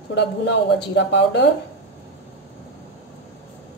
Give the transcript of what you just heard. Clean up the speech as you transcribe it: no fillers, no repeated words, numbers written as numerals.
थोड़ा भुना हुआ जीरा पाउडर।